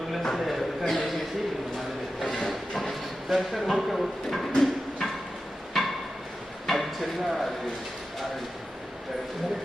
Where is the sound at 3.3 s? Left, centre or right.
Centre.